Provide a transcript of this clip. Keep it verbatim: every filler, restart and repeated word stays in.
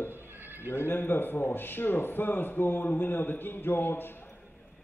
You remember for sure first goal winner of the King George.